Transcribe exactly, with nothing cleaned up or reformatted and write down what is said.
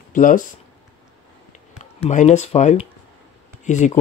plus minus five is equal.